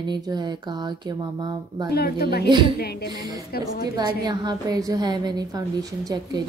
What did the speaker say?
मैंने जो है कहा कि मामा बाद में ले लेंगे। उसके बाद यहाँ पर जो है मैंने फाउंडेशन चेक करी।